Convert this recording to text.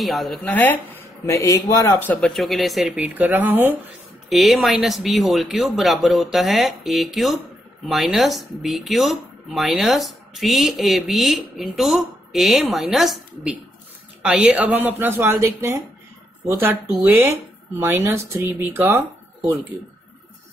याद रखना है। मैं एक बार आप सब बच्चों के लिए इसे रिपीट कर रहा हूं। A minus b whole cube बराबर होता है a cube minus b cube minus 3ab into a minus b। आइए अब हम अपना सवाल देखते हैं। वो था 2a minus 3b का होल क्यूब।